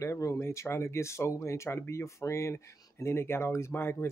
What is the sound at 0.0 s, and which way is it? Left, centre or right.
Speech, left.